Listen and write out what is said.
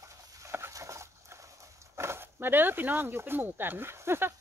มาเด้อพี่น้อง อยู่เป็นหมู่กัน